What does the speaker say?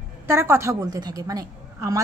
তারা কথা বলতে থাকে, মানে।